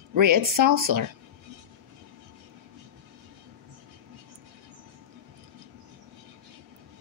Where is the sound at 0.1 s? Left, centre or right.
Right.